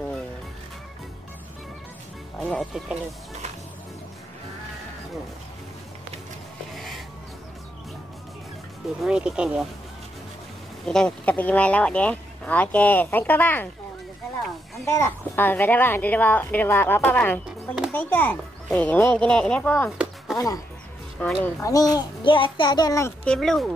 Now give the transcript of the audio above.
Banyak ikan keli. Ni semua ikan dia. Kita pergi main lawak dia. Okey, Assalamualaikum bang. Waalaikumsalam. Sampai dah. Oh, sampai dah bang. Dia bawa apa bang? Dia bagi minta ikan. Ini apa? Mana? Oh ni. Oh ni dia asal dia line stay blue.